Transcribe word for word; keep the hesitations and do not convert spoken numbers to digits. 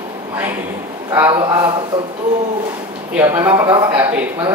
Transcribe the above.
Main ini? Kalau alat tertentu ya memang pertama pakai H P, cuman.